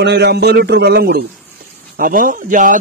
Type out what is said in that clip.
ഒരു 50 ലിറ്റർ വെള്ളം കൊടുക്കും. അപ്പോൾ ജാതി.